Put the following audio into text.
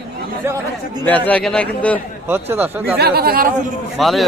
বেচা কেনা কিন্তু হচ্ছে দর্শক, ভালোই।